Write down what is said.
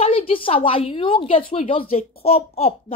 Especially this our young girls wey just dey come up now.